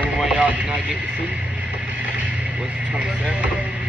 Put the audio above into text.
Only one y'all did not get to see was the 27.